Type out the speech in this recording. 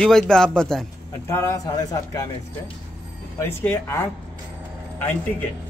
जी वहीद भाई आप बताएं। 18 7.5 कान है इसके, और इसके आँख एंटीक है।